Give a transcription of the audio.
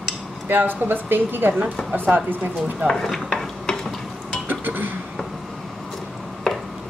प्याज को बस पिंक ही करना और साथ ही इसमें गोश्त डालना।